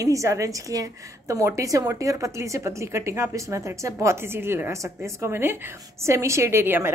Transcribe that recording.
ही 4 inch की हैं, तो मोटी से मोटी और पतली से पतली कटिंग आप इस मेथड से बहुत इजीली लगा सकते हैं। इसको मैंने semi shade area में।